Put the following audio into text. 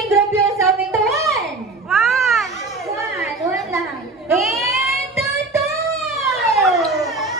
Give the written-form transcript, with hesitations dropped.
Group yourself into one. One! One, one lang. And two.